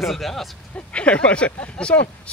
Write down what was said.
Asked. So.